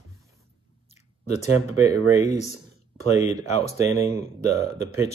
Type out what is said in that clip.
The Tampa Bay Rays played outstanding. The pitch.